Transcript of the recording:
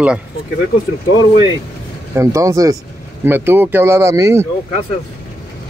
Porque soy constructor, güey. Entonces, me tuvo que hablar a mí. Yo hago casas.